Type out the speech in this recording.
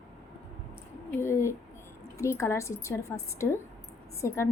3 colours ఇచ్చాడు first, second.